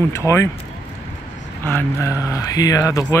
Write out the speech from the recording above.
Time, and here the